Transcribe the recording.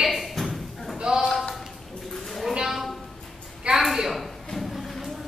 3, 2, 1, cambio.